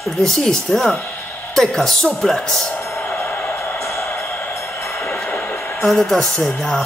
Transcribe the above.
Resiste, no? Tecca, suplex. Andata a segno,